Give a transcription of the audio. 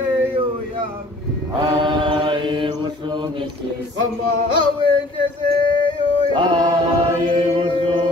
Yami. Hayi buhlungu inhliziyo. Mama wenhliziyo. Hayi buhlungu.